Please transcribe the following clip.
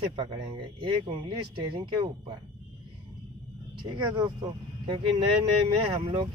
पकड़ेंगे, एक उंगली स्टीयरिंग के ऊपर, ठीक है दोस्तों। क्योंकि नए नए में हम लोग।